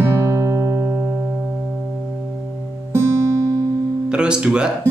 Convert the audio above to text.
Terus 2.